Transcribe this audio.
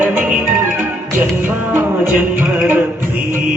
ನೀನು ಜನ್ಮ ಜನ್ಮದ.